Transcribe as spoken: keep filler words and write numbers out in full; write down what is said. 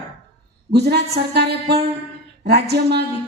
ગુજરાત સરકારે પણ રાજ્યમાં.